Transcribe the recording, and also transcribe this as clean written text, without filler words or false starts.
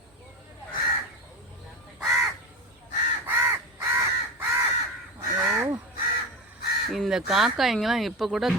இந்த காக்காய்ங்கெல்லாம் இப்போ கூட.